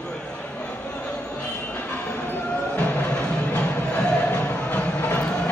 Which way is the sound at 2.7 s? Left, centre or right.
Centre.